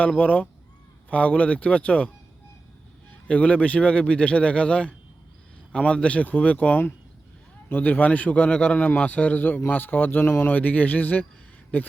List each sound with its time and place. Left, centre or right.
0.2 s a man's voice: centre
3.2 s a man's voice: centre